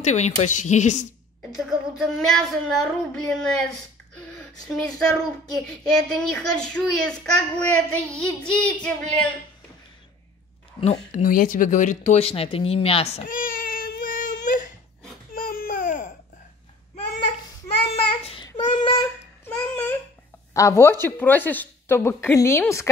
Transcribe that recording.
Ты его не хочешь есть? Это как будто мясо, нарубленное с мясорубки. Я это не хочу есть. Как вы это едите, блин? Ну, я тебе говорю точно, это не мясо. Мама, мама, мама, мама, мама, мама. А Вовчик просит, чтобы Клим сказал.